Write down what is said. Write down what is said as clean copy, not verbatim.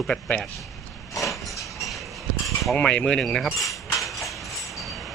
88 ของใหม่มือหนึ่งนะครับ